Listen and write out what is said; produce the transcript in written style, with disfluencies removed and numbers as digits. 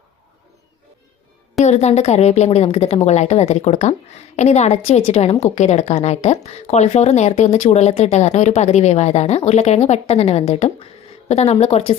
ഈ ഒരു തണ്ട് കറിവേപ്പിലയും കൂടി നമുക്ക് ഇതിന്റെ മുകളിലായിട്ട് വിതറി കൊടുക്കാം. ഇനി ഇത് അടച്ച് വെച്ചിട്ട് വേണം കുക്ക് ചെയ്തെടുക്കാനായിട്ട്. കോളിഫ്ലവർ നേരത്തെ ഒന്ന് ചൂടുവെള്ളത്തിലിട്ട കാരണം ഒരു പകുതി വേവായതാണ്. ഉരുളക്കിഴങ്ങ് പെട്ടെന്ന് തന്നെ വെന്തിട്ടും. ഇപ്പോൾ നമ്മൾ കുറച്ച്